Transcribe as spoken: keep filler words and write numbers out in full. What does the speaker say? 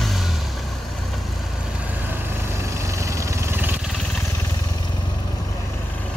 (no speech)